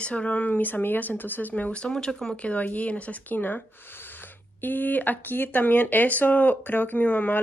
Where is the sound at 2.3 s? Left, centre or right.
Centre.